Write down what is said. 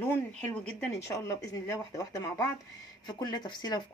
لون حلو جدا ان شاء الله بإذن الله، واحدة واحدة مع بعض في كل تفصيله وفي.